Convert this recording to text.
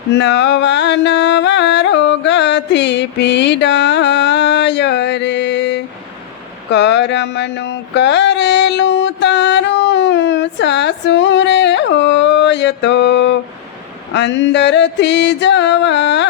નવા નવા રોગથી પીડાય રે. કરમનું કરેલું તારું સાસુ રે હોય તો અંદરથી જવા.